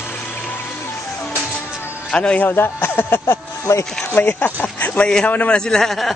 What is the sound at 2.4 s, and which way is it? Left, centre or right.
Speech, left.